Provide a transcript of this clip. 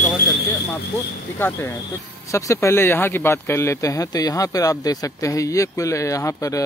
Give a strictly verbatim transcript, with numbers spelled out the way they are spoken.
Cover करके हम आपको दिखाते हैं। तो सबसे पहले यहाँ की बात कर लेते हैं। तो यहाँ पर आप देख सकते हैं ये कुल यहाँ पर।